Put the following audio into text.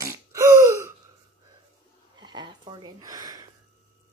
Haha, farted.